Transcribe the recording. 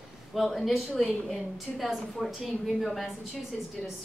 Well, initially in 2014, Greenboro, Massachusetts did a